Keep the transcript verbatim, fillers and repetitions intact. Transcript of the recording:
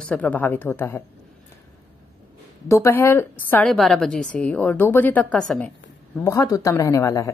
से प्रभावित होता है। दोपहर साढ़े बारह बजे से और दो बजे तक का समय बहुत उत्तम रहने वाला है।